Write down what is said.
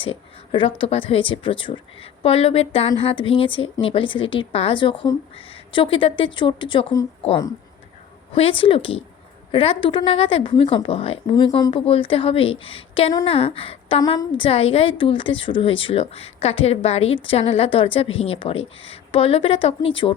রক্তপাত হয়েছে প্রচুর। পল্লবের ডান হাত ভেঙেছে, নেপালি ছেলেটির পা জখম, চৌকিদারদের চোট জখম কম। হয়েছিল কি, রাত 2টো নাগাদ এক ভূমিকম্প হয়। ভূমিকম্প বলতে হবে, কেননা তামাম জায়গায় দুলতে শুরু হয়েছিল। কাঠের বাড়ির জানালা দরজা ভেঙে পড়ে। পল্লবেরা তখনই চোট।